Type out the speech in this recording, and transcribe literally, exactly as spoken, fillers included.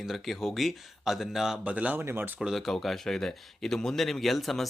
ಕೇಂದ್ರಕ್ಕೆ ಹೋಗಿ ಅದನ್ನು ಬದಲಾವಣೆ ಮಾಡಿಸ್ಕೊಳ್ಳೋದಕ್ಕೆ ಅವಕಾಶ ಇದೆ. ಇದು ಮುಂದೆ ನಿಮ್ಗೆ ಎಲ್ಲಿ ಸಮಸ್ಯೆ.